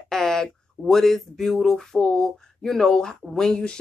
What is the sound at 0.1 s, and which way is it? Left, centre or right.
Speech, centre.